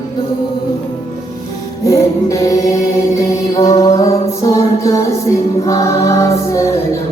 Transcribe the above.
എന്റെ ദൈവം സ്വർഗസിംഹാസനം.